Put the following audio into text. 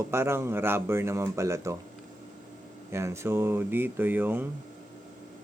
Parang rubber naman pala to. Yan. So, dito yung